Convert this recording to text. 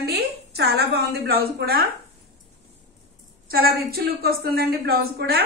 చాలా బాగుంది బ్లౌజ్ కూడా, చాలా రిచ్ లుక్ వస్తుందండి బ్లౌజ్ కూడా.